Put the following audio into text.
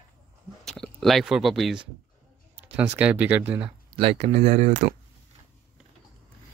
Like for puppies, subscribe भी कर देना, लाइक करने जा रहे हो तो।